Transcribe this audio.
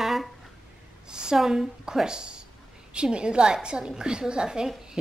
Sun Chris. She means like Sunny Christmas, I think.